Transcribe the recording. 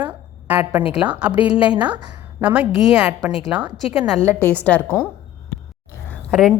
Add பண்ணிக்கலாம். அப்படி இல்லைன்னா நம்ம கீயை ஆட் பண்ணிக்கலாம். சிக்கன் நல்ல டேஸ்ட்டாக இருக்கும். 2.